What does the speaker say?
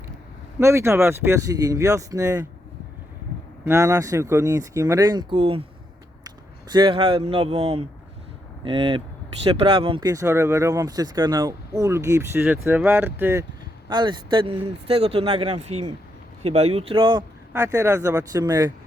No witam Was w pierwszy dzień wiosny na naszym konińskim rynku. Przyjechałem nową przeprawą pieszo-rowerową przez kanał Ulgi przy rzece Warty, ale z tego to nagram film chyba jutro, a teraz zobaczymy.